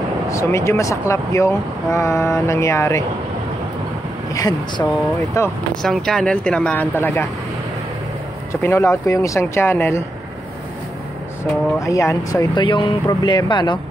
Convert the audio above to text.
So medyo masaklap yung nangyari. Ayan, so ito, isang channel tinamaan talaga. So pinull out ko yung isang channel. So ayan, so ito yung problema, no?